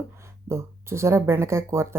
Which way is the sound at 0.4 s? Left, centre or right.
Right.